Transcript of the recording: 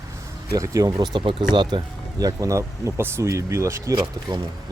Я хотів вам просто показати, як вона, ну, пасує біла шкіра в такому.